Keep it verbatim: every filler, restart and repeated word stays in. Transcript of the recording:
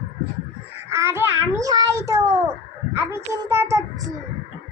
আরে আমি হাই তো, আমি চিন্তা করছি।